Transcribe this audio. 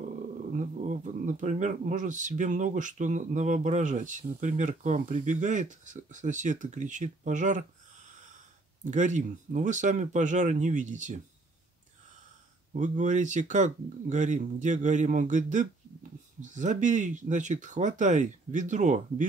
Например, может себе много что навоображать. Например, к вам прибегает сосед и кричит: «Пожар, горим». Но вы сами пожара не видите. Вы говорите: как горим, где горим? Он говорит: да забей, значит, хватай ведро,